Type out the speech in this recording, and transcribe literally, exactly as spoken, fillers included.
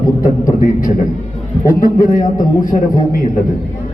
പുത്തൻ പ്രതീക്ഷകൾ. ഒന്നും വിളയാത്ത ഊഷരഭൂമിയല്ലത്.